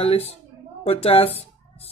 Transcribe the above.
40, 50.